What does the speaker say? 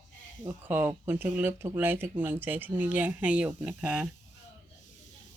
ขอบคุณทุก love ทุกไลค์ทุกกำลังใจที่มีให้หยกนะคะ